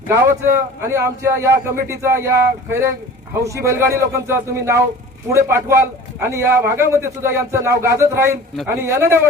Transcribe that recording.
गावाचं आणि आमच्या या कमिटीचा, या खैरे हौशी बैलगाडी लोकांचं तुम्ही नाव पुढे पाठवाल आणि या भागामध्ये सुद्धा यांचं नाव गाजत राहील आणि येणाऱ्या.